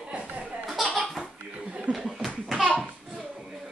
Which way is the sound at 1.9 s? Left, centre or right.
Right.